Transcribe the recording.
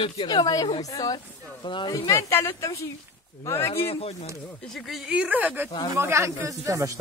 Jó, van egy 20-szor. Így ment előttem, és így már megint. És akkor így röhögött így magán közben.